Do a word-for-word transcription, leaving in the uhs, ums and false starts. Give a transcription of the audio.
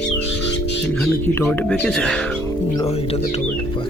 এখানে কি টমেটো পেকেছে? না, এটাতে টমেটো।